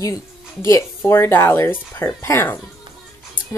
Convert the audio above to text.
You get $4 per pound.